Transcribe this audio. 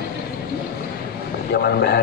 Zaman bahari.